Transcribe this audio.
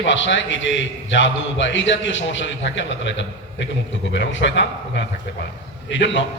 বাসায় এই যে জাদু বা এই জাতীয় সমস্যা যদি থাকে, আল্লাহ তাআলা এটা থেকে মুক্ত করবেন এবং শয়তান ওখানে থাকতে পারে। এই জন্য।